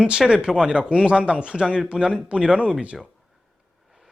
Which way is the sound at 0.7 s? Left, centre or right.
Right.